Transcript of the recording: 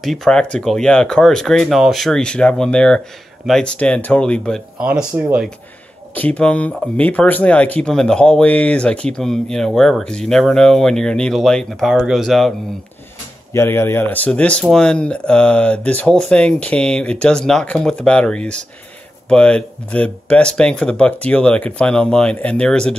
Be practical. Yeah, a car is great and all. Sure, you should have one there. Nightstand, totally. But honestly, like, keep them. Me personally, I keep them in the hallways. I keep them, you know, wherever, because you never know when you're going to need a light and the power goes out and yada, yada, yada. So this one, this whole thing came, it does not come with the batteries, but the best bang for the buck deal that I could find online, and there is a